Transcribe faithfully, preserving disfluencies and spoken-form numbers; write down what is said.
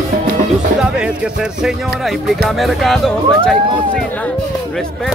Tú sabes que ser señora implica mercado, plancha y cocina. Respeto.